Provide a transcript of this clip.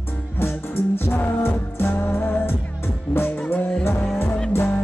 หากคุณชอบทานไม่ว่าร้านใด